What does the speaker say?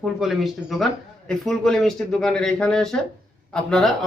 ফুলকলি মিষ্টির দোকান। এই ফুলকলি মিষ্টির দোকানের এখানে এসে আপনারা।